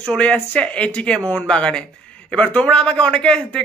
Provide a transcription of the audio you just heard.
চলে আসছে এটিকে মোহনবাগানে। এবার তোমরা আমাকে অনেকে